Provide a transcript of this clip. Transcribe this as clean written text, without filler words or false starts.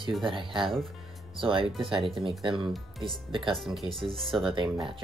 Two that I have, so I decided to make them the custom cases so that they match.